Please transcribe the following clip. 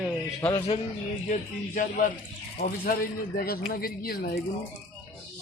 সরাসরি নিজে তিন চারবার অফিসার এনে দেখাশোনা করে গিয়েছে না এগুলো।